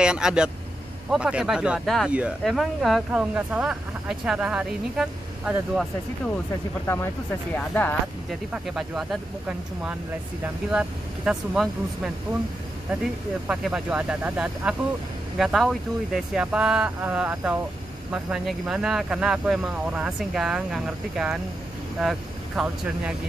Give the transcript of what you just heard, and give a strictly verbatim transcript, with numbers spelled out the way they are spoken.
Pakaian adat. Oh, pakai baju adat. Iya. Emang uh, kalau nggak salah acara hari ini kan ada dua sesi tuh. Sesi pertama itu sesi adat, jadi pakai baju adat bukan cuma Lesti dan Billar, kita semua groomsmen pun tadi eh, pakai baju adat-adat. Aku nggak tahu itu ide siapa uh, atau maknanya gimana, karena aku emang orang asing kan, nggak ngerti kan uh, culture-nya.